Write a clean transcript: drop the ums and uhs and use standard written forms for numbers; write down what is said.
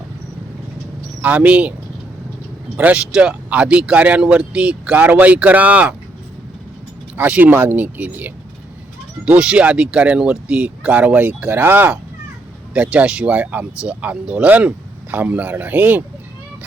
आम्ही भ्रष्ट अधिकाऱ्यांवरती कारवाई करा अशी मागणी केली आहे. दोषी अधिकाऱ्यांवरती कारवाई करा, त्याच्याशिवाय आमचं आंदोलन थांबणार नाही.